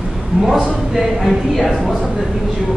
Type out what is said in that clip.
Most of the ideas, most of the things you